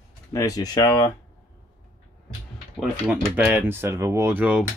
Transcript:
There's your shower. What if you want the bed instead of a wardrobe?